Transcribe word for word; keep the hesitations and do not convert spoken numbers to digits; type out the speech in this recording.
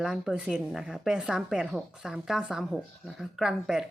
ล้านเปอร์เซ็นต์นะคะแปดสามแปดหกสามเก้าสามหกนะคะกรันแปด